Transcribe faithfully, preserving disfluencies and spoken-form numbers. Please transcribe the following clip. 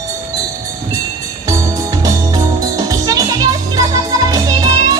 一緒に手拍子くださったら嬉しいです。